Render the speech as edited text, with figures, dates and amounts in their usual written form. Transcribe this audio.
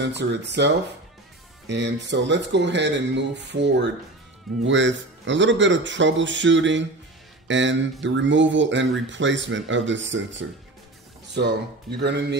Sensor itself. And so let's go ahead and move forward with a little bit of troubleshooting and the removal and replacement of this sensor. So you're going to